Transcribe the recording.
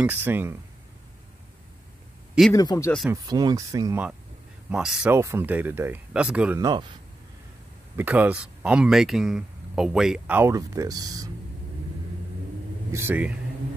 Even if I'm just influencing myself from day to day, that's good enough, because I'm making a way out of this. You see?